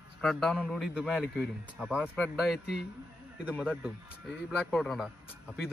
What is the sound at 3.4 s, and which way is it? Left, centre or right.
A man's voice, centre.